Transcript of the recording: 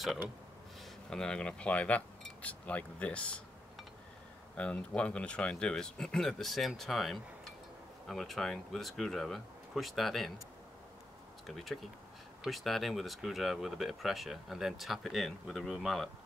So, and then I'm going to apply that like this. And what I'm going to try and do is, at the same time, I'm going to try and, with a screwdriver, push that in. It's going to be tricky. Push that in with a screwdriver with a bit of pressure, and then tap it in with a rubber mallet.